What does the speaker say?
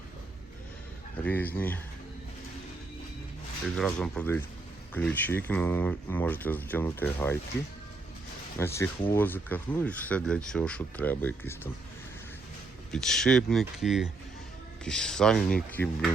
Різні. Відразу вам продають ключі, якими ви можете затягнути гайки на цих возиках. Ну і все для цього, що треба. Якісь там підшипники, якісь сальники, блін.